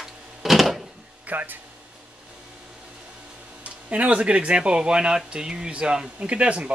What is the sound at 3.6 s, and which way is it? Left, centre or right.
Speech, right.